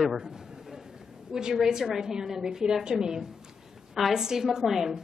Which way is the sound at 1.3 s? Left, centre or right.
Centre.